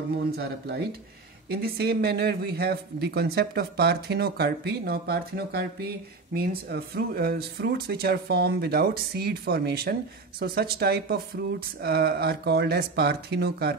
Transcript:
Hormones are applied. In the same manner, we have the concept of parthenocarpy. Now, parthenocarpy means fruits which are formed without seed formation. So such type of fruits are called as parthenocarpy.